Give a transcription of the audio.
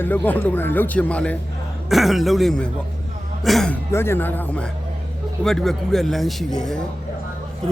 လုပ်ကောင်းလုပ်နိုင်လုပ်ချင်မှလည်း လုပ်လိမ့်မယ်ပေါ့။ပြောချင်တာကဟိုမှာဟိုဘက်ဒီဘက်ကူးတဲ့လမ်းရှိတယ်။